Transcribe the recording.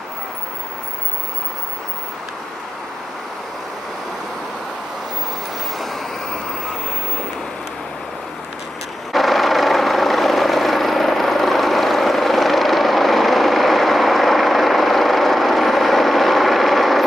(no speech)